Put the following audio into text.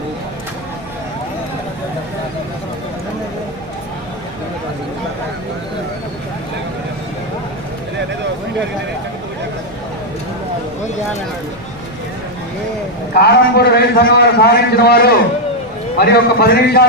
కారంపూడి రైతు సంఘం వారు సాధించిన వారు మరి ఒక 10 నిమిషాలు.